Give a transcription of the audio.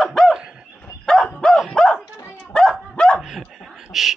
Shh.